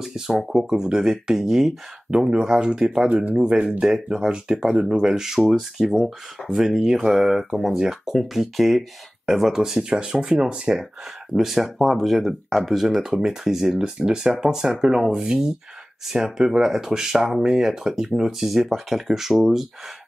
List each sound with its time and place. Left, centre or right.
0.0 s speech: centre; by 3.8 s right
3.8 s speech: centre
5.9 s speech: centre
6.4 s speech: centre
9.6 s speech: centre
11.3 s speech: centre
16.1 s speech: centre
18.4 s speech: centre